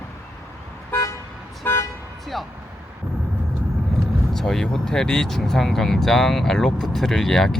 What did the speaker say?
저희 호텔이 중산광장 알로프트를 예약.